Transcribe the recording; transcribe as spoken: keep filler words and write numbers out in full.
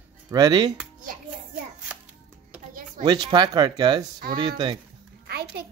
Ready? Yes. Yeah. I guess Which pack art, guys? What do you think? I picked.